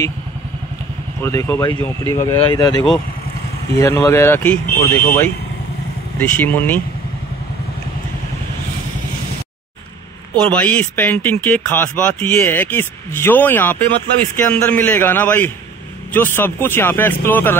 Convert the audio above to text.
और देखो भाई झोपड़ी वगैरह, इधर देखो हिरन वगैरह की, और देखो भाई ऋषि मुनि। और भाई इस पेंटिंग की एक खास बात ये है कि जो यहाँ पे मतलब इसके अंदर मिलेगा ना भाई, जो सब कुछ यहाँ पे एक्सप्लोर कर।